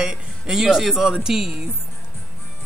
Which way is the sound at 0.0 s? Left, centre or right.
Centre.